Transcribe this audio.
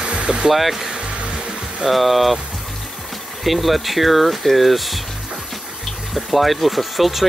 The black inlet here is applied with a filtering.